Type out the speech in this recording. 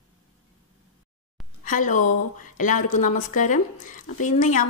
Hello, എല്ലാവർക്കും നമസ്കാരം. അപ്പോൾ ഇന്ന് ഞാൻ